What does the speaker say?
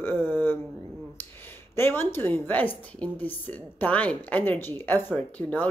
They want to invest in this time, energy, effort, you know,